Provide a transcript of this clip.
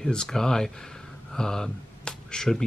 His guy. Should be.